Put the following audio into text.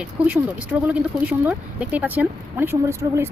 খুবই সুন্দর স্ট্রোগুলো কিন্তু খুবই সুন্দর, দেখতেই পাচ্ছেন অনেক সুন্দর স্ট্রোগুলো।